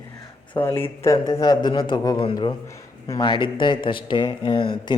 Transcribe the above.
So ಅಲ್ಲಿ ಇತ್ತಂತೆ, so ಅದನ್ನು ತೊಗೊಬಂದರು. ಮಾಡಿದ್ದಾಯ್ತು ಅಷ್ಟೇ.